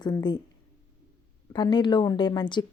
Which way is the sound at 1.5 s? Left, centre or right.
Centre.